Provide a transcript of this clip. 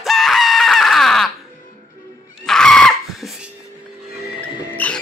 Ah! Ah!